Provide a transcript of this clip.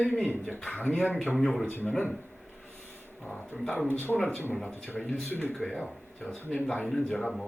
선생님이 이제 강의한 경력으로 치면은 좀 다른 분 서운할지 몰라도 제가 1순위일 거예요. 제가 선생님 나이는 제가 뭐.